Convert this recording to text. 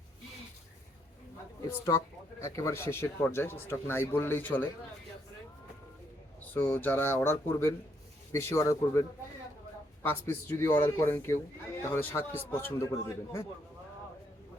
Stock একেবারে শেষের পর্যায়ে, স্টক নাই বললেই চলে। সো যারা অর্ডার করবেন, বেশি অর্ডার করবেন, 5 পিস যদি অর্ডার করেন কেউ, তাহলে 7 পিস পছন্দ করে দেবেন। হ্যাঁ।